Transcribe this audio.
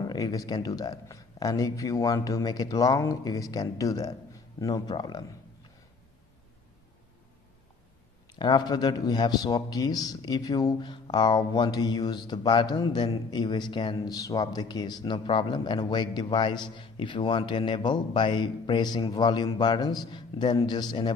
You guys can do that. And if you want to make it long, you guys can do that, no problem. And after that we have swap keys. If you want to use the button, then you guys can swap the keys, no problem. And wake device, if you want to enable by pressing volume buttons, then just enable.